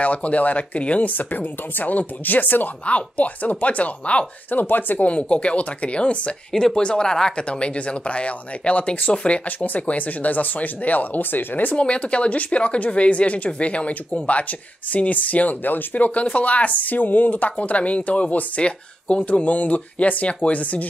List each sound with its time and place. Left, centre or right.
0.0 s speech: left
2.8 s speech: left
4.5 s speech: left
5.0 s speech: left
6.5 s speech: centre
7.4 s speech: left
11.7 s speech: left